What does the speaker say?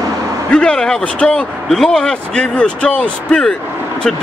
You got to have a strong, the Lord has to give you a strong spirit to